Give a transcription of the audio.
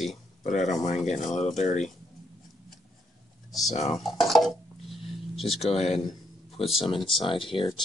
But I don't mind getting a little dirty. So just go ahead and put some inside here.